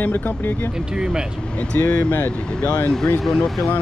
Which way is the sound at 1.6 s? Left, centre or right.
Left.